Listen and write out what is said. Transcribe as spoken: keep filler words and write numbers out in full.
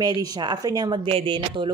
Medi siya. After niya magdede, natulog.